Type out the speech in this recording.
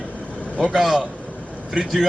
ఒక ఫ్రిడ్జ్.